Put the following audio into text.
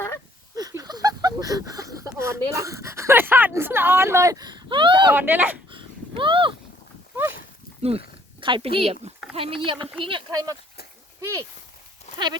สะออนนี่ละ ไม่หันอ่อนเลย สะออนนี่ละ นู่นใครไปเหยียบ ใครมาเหยียบมันทิ้งอ่ะใครมาพี่ใครไป